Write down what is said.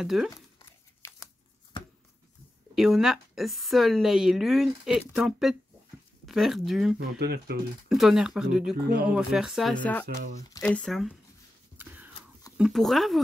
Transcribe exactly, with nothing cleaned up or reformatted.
Deux. Et on a Soleil et Lune et Tempête perdue. Non, Tonnerre perdu. Tonnerre perdu. Du coup, on va faire ça, ça, ça ouais. Et ça. On pourrait avoir